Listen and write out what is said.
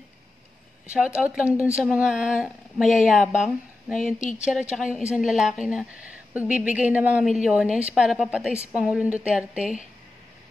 Shout out lang dun sa mga mayayabang na yung teacher at saka yung isang lalaki na magbibigay ng mga milyones para papatay si Pangulong Duterte.